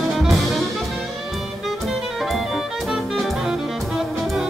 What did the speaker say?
(no speech)